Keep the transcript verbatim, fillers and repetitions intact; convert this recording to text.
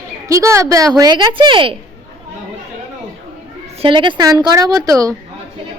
কি গো, হয়ে গেছে? ছেলেকে স্নান করাবো তো।